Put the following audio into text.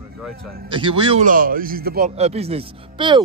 Great time. We all are. This is the business. Bill.